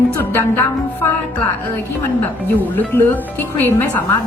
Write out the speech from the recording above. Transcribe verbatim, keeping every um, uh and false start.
จุดด่างดำฝ้ากระเอยที่มันแบบอยู่ลึกๆ ที่ครีมไม่สามารถ